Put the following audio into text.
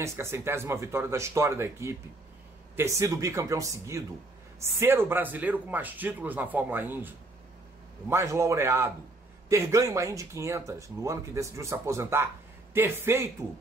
Que a centésima vitória da história da equipe, ter sido bicampeão seguido, ser o brasileiro com mais títulos na Fórmula Indy, o mais laureado, ter ganho uma Indy 500 no ano que decidiu se aposentar, ter feito